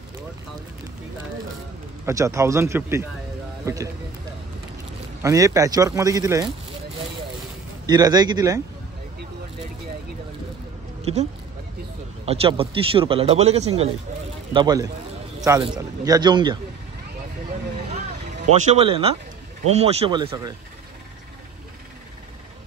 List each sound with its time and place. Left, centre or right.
2.0 s speech: centre
5.2 s speech: centre
7.8 s speech: centre
11.0 s a sound: centre
12.3 s speech: centre
18.5 s speech: centre